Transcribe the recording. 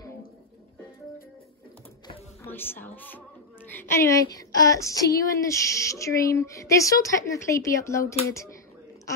Myself. Anyway, see you in the stream. This will technically be uploaded.